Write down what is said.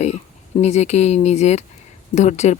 নিজেকেই নিজের ধৈর্যের।